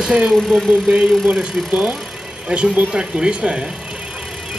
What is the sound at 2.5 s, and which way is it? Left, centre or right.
Speech, right.